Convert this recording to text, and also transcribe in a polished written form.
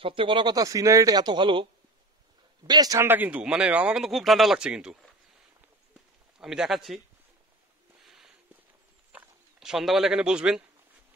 সবথেকে বড় কথা, সিনারিটা এত ভালো, বেশ ঠান্ডা কিন্তু, মানে আমার কিন্তু খুব ঠান্ডা লাগছে কিন্তু। আমি দেখাচ্ছি, সন্ধ্যাবেলা এখানে বসবেন।